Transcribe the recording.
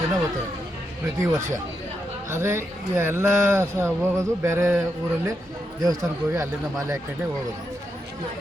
ಜನ ಹೋಗ್ತಾರೆ ಪ್ರತಿ ವರ್ಷ. ಆದರೆ ಈ ಎಲ್ಲ ಸಹ ಹೋಗೋದು ಬೇರೆ ಊರಲ್ಲಿ ದೇವಸ್ಥಾನಕ್ಕೆ ಹೋಗಿ ಅಲ್ಲಿಂದ ಮಾಲೆ ಹಾಕ್ಕೊಂಡೆ ಹೋಗೋದು.